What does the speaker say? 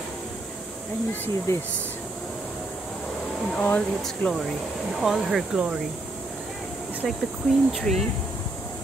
And you see this in all its glory, in all her glory. It's like the queen tree.